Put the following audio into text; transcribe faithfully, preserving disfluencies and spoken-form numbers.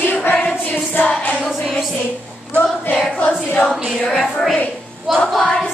Shoot right up juice the angles we may see. Look there close, you don't need a referee. What part is